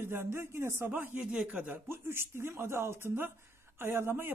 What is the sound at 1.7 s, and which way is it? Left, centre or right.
Speech, right.